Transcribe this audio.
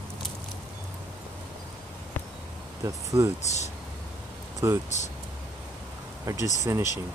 The flutes are just finishing.